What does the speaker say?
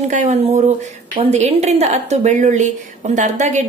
ಒಂದು 3, ಒಂದು 8ರಿಂದ 10 ಬೆಳ್ಳುಳ್ಳಿ, ಒಂದು ಅರ್ಧ ಗೆಡ್ಡೆ.